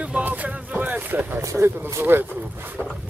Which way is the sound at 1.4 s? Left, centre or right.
Right.